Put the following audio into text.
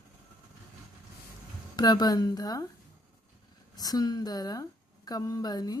ಪ್ರಬಂಧ, ಸುಂದರ, ಕಂಬನಿ.